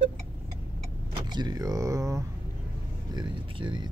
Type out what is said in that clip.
Giriyor. Geri git, geri git.